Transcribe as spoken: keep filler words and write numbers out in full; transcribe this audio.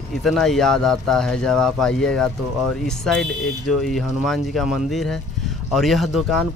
इतना याद आता है जब आप आइएगा तो। और इस साइड एक जो ये हनुमान जी का मंदिर है और यह दुकान।